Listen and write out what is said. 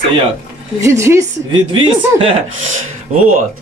Як? Відвіз. Відвіз. Вот.